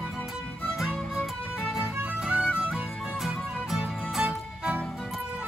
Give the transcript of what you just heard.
(no speech)